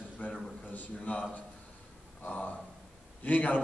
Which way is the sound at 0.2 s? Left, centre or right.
Left.